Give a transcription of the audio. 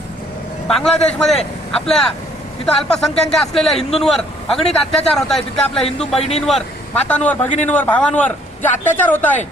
बांगलादेशमध्ये आपल्या तिथं अल्पसंख्याक असलेल्या हिंदूंवर अगणित अत्याचार होत आहे. तिथल्या आपल्या हिंदू बहिणींवर, मातांवर, भगिनींवर, भावांवर जे अत्याचार होत आहे.